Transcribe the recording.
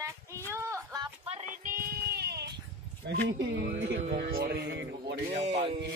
Nasi yuk, lapar ini. Ngomporin yang pagi.